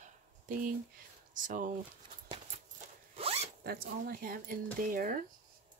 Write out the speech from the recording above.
thing. So that's all I have in there.